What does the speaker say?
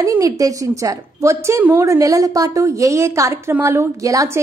నిర్దేశించారు. వచ్చే 3 నెలల పాటు ఏ ఏ కార్యక్రమాలు ఎలా